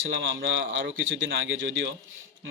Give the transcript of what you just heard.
আমরা আরও কিছুদিন আগে যদিও।